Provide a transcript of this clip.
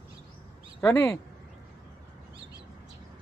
Johnny.